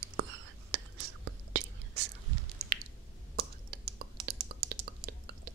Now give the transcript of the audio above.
Gotas, gotinhas. Gota, gota, gota, gota, gota.